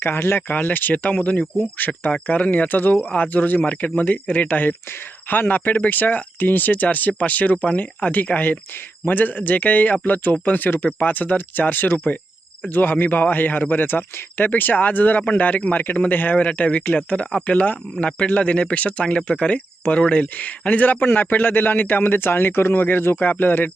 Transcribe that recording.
काढल्या काढल्या शेतामधून विकू शकता, कारण याचा जो आज रोजी मार्केटमध्ये रेट आहे हा नाफेडपेक्षा 300, 400, 500 रुपयाने अधिक आहे. म्हणजेच जे काही आपलं 5400 रुपये, 5400 रुपये जो हमीभाव आहे हरभऱ्याचा, त्यापेक्षा आज जर आपण डायरेक्ट मार्केटमध्ये ह्या व्हरायट्या विकल्या तर आपल्याला नाफेडला देण्यापेक्षा चांगल्या प्रकारे परवडेल. आणि जर आपण नाफेडला दिला आणि त्यामध्ये चाळणी करून वगैरे जो काय आपल्याला रेट